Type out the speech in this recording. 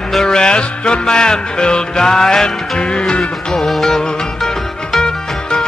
The restaurant man fell dying to the floor.